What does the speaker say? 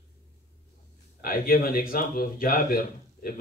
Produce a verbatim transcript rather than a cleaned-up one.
I gave an example of Jabir.